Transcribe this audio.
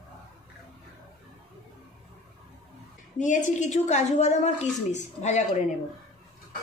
নিয়েছি কিছু কাজু বাদাম আর কিশমিশ, ভাজা করে নেব।